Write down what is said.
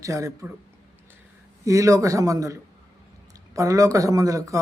ఇప్పుడు ఈ లోక సంబంధులు, పరలోక సంబంధులు.